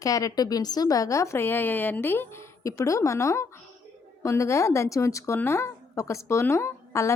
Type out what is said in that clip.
Carrot beans బాగా fry అయ్యాయండి. ఇప్పుడు మనం ముందుగా దంచి ఉంచుకున్న ఒక స్పూను అల్లం.